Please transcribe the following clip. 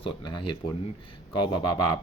สดนะฮะเหตุผลก็บาบาบา